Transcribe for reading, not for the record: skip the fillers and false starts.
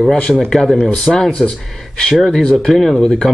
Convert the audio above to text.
Russian Academy of Sciences, shared his opinion with the